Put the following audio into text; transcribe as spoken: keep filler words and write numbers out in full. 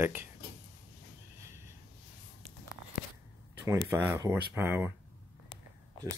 twenty-five horsepower. Just